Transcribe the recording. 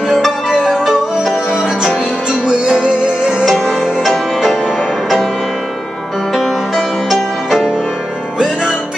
Your rock and roll to drift away. When I'm